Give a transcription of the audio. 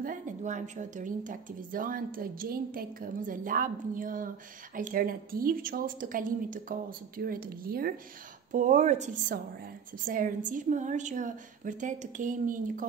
Ne duam që të rinjtë të aktivizohen, të gjejnë tek MuzeLab një alternativë, qoftë të kalimit të kohës së tyre të lirë, por cilësore, sepse e rëndësishme është që vërtet të kemi një kohë.